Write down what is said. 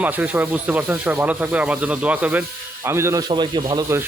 আসলে সবাই বুঝতে পারছেন। সবাই ভালো থাকবেন, আমার জন্য দোয়া করবেন, আমি যেন সবাইকে ভালো করে।